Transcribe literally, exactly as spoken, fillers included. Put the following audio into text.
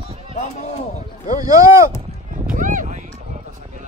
Vamos. Here we go.